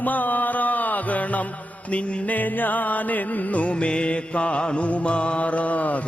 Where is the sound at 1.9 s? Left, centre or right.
Left.